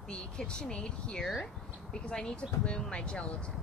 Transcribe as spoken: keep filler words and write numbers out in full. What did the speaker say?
The KitchenAid here because I need to bloom my gelatin.